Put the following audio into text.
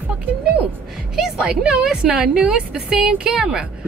Fucking new. He's like, no, it's not new. It's the same camera.